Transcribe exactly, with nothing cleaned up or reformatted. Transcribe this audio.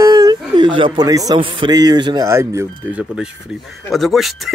Os japoneses são frios, né? Ai, meu Deus, japonês frio. Mas eu gostei.